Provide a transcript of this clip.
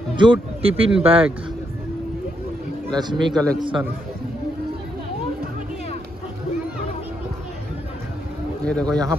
Jute tiffin bag, Lakshmi collection. ये देखो यहाँ।